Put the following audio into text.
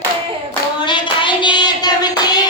ગુણ ગાઈને તમને.